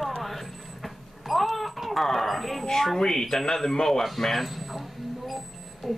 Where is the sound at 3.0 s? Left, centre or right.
Centre.